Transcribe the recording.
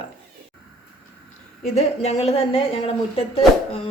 ഇത് ഞങ്ങൾ തന്നെ ഞങ്ങളുടെ മുറ്റത്ത്.